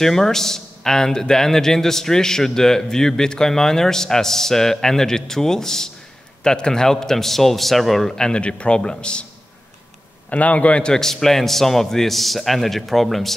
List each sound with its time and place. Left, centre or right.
0.0 s a man's voice: centre
8.2 s speech: centre
10.3 s a man's voice: left; by 13.3 s centre